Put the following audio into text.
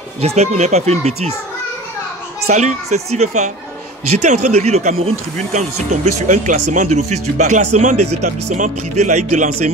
J'espère que vous n'avez pas fait une bêtise. Salut, c'est Steve Fah. J'étais en train de lire le Cameroun Tribune quand je suis tombé sur un classement de l'Office du bac. Classement des établissements privés laïcs de l'enseignement.